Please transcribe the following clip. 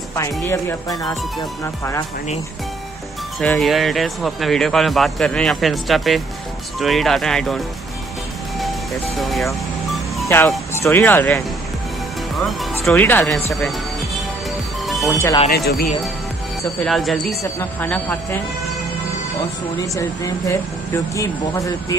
Finally अभी अपन आ चुके हैं अपना खाना खाने। So here it is. वो अपना वीडियो कॉल में बात कर रहे हैं या फिर इंस्टा पे स्टोरी डाल रहे हैं, I don't guess so. या क्या स्टोरी डाल रहे हैं? स्टोरी डाल रहे हैं इंस्टा पे, फ़ोन चला रहे हैं जो भी है। तो फिलहाल जल्दी से अपना खाना खाते हैं और सोने चलते हैं फिर, क्योंकि बहुत जल्दी।